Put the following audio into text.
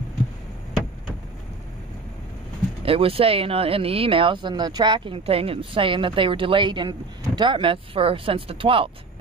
It was saying in the emails and the tracking thing, it was saying that they were delayed in Dartmouth since the 12th.